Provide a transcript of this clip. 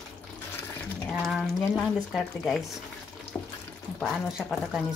Yan. Yan lang ang diskarte guys. Kung paano siya patatamis.